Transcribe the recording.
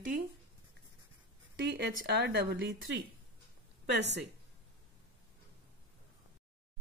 T H R E E 3, per se.